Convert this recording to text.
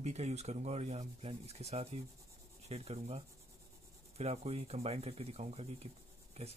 B का use करूँगा और यहाँ ब्लेंड इसके साथ ही शेड करूँगा। फिर आपको ये कंबाइन करके दिखाऊंगा कि कैसे।